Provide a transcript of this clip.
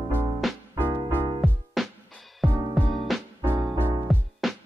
(no speech)